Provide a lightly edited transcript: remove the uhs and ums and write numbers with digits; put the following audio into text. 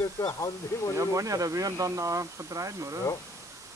Ja, meine ja, da werden dann auch vertreiben, oder? Ja.